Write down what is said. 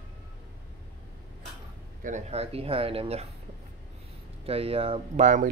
Cây này 2,2 kg anh em nha. Cây 30.